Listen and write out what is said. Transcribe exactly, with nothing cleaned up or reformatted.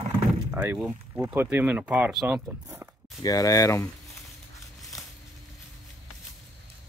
Hey, we'll, we'll put them in a pot or something. Got Adam.